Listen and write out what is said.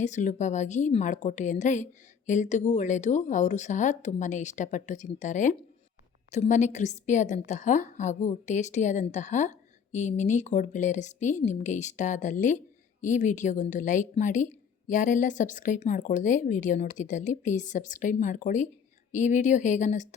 ಸುಲಭವಾಗಿ ಮಾಡಿಕೊಟ್ವಿ ಅಂದರೆ ಹೆಲ್ತ್ಗೂ ಒಳ್ಳೆಯದು, ಅವರು ಸಹ ತುಂಬಾ ಇಷ್ಟಪಟ್ಟು ತಿಂತಾರೆ. ತುಂಬಾ ಕ್ರಿಸ್ಪಿಯಾದಂತಹ ಹಾಗೂ ಟೇಸ್ಟಿಯಾದಂತಹ ಈ ಮಿನಿ ಕೋಡ್ಬಳೆ ರೆಸಿಪಿ ನಿಮಗೆ ಇಷ್ಟ ಆದಲ್ಲಿ ಈ ವಿಡಿಯೋಗೊಂದು ಲೈಕ್ ಮಾಡಿ. ಯಾರೆಲ್ಲ ಸಬ್ಸ್ಕ್ರೈಬ್ ಮಾಡ್ಕೊಳ್ಳದೆ ವಿಡಿಯೋ ನೋಡ್ತಿದ್ದಲ್ಲಿ ಪ್ಲೀಸ್ ಸಬ್ಸ್ಕ್ರೈಬ್ ಮಾಡ್ಕೊಳ್ಳಿ. ಈ ವಿಡಿಯೋ ಹೇಗನ್ನಿಸ್ತು?